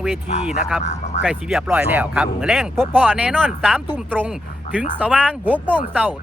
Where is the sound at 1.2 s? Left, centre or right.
Centre.